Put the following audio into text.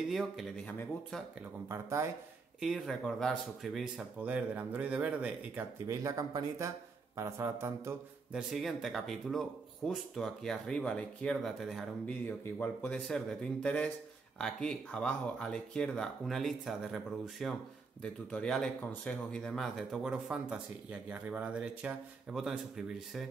Vídeo, que le deis a me gusta, que lo compartáis y recordad suscribirse al Poder del Androide Verde y que activéis la campanita para estar al tanto del siguiente capítulo. Justo aquí arriba a la izquierda te dejaré un vídeo que igual puede ser de tu interés. Aquí abajo a la izquierda una lista de reproducción de tutoriales, consejos y demás de Tower of Fantasy, y aquí arriba a la derecha el botón de suscribirse.